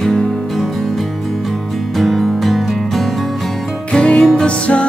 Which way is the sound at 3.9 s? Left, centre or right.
Left.